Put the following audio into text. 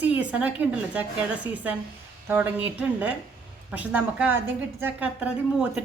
സീസണൊക്കെ ഉണ്ടല്ലോ, ചക്കയുടെ സീസൺ തുടങ്ങിയിട്ടുണ്ട്. പക്ഷെ നമുക്ക് ആദ്യം കിട്ടിയ ചക്ക അത്രയധികം.